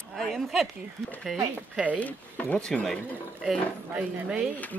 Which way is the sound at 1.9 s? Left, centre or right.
Left.